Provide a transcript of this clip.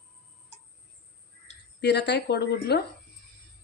బీరకాయ కోడిగుడ్లు.